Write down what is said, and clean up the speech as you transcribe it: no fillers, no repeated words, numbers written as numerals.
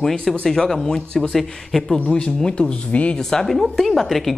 Se você joga muito, se você reproduz muitos vídeos, sabe? Não tem bateria que